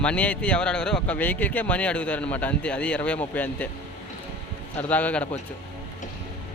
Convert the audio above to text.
Money అయితే ఎవరు అడగరు, ఒక వెహికల్కే మనీ అడుగుతారు అనమాట, అంతే. అది 20-30 అంతే. సరదాగా గడపచ్చు.